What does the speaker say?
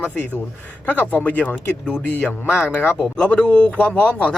มา 4-0 เท่ากับฟอร์มไปเยือนของอังกฤษดูดีอย่างมากนะครับผมเรามาดูความพร้อมของ